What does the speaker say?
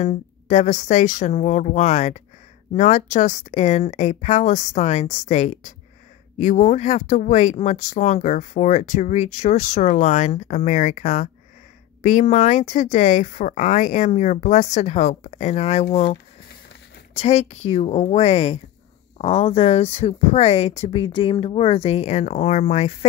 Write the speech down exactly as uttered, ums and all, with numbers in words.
Devastation worldwide, not just in a Palestine state. You won't have to wait much longer for it to reach your shoreline, America. Be mine today, for I am your blessed hope, and I will take you away, all those who pray to be deemed worthy and are my